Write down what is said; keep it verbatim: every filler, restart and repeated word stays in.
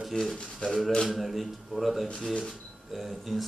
Teröre yönelik oradaki e, insan.